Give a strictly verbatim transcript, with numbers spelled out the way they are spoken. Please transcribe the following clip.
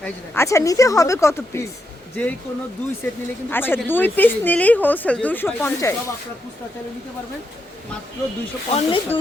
আচ্ছা, নিতে হবে কত পিস? যে কোনো দুই সেট নিলে কিন্তু। আচ্ছা, দুই পিস নিলেই হোলসেল দুশো পঞ্চাশ। সব আপনারা খুচরা চাইলে নিতে পারবেন মাত্র দুইশো পঞ্চাশ। অনলি।